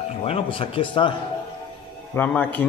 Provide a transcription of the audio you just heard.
Y bueno, pues aquí está la máquina.